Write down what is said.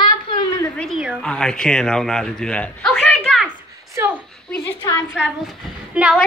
I put them in the video. I can't. I don't know how to do that. Okay, guys. So we just time traveled. Now.